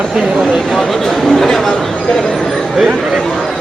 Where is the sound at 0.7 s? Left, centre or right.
Centre.